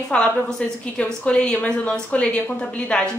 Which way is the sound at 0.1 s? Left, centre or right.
Centre.